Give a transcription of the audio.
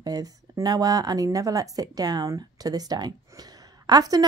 with Noah, and he never lets it down to this day. After